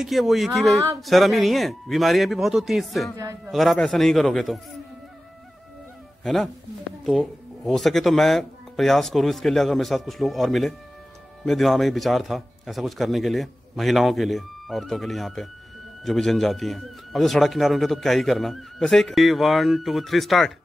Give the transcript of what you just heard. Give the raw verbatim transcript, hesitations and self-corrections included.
कि वो ये कि भाई शर्म ही नहीं है, बीमारियां भी बहुत होती हैं इससे अगर आप ऐसा नहीं करोगे तो, है ना। तो हो सके तो मैं प्रयास करूँ इसके लिए, अगर मेरे साथ कुछ लोग और मिले। मेरे दिमाग में ये विचार था ऐसा कुछ करने के लिए, महिलाओं के लिए, औरतों के लिए, यहाँ पे जो भी जनजाति हैं। अब जो सड़क किनारे उनके तो क्या ही करना। वैसे एक one two three start.